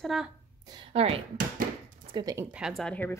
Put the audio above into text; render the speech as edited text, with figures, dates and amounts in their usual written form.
Ta-da! All right, let's get the ink pads out of here.